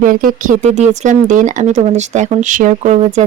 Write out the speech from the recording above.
বিয়ারকে খেতে দিয়েছিলাম। দেন আমি তোমাদের সাথে এখন শেয়ার করবো যে।